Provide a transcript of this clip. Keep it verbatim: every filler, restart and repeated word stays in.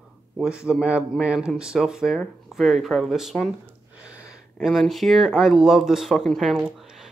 With the madman himself there. Very proud of this one. And then here, I love this fucking panel.